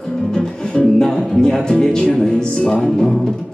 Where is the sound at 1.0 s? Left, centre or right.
Centre.